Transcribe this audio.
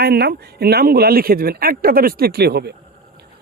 মায়ের নাম, এই নামগুলা লিখে দেবেন। একটা তাবিজ লিখলেই হবে।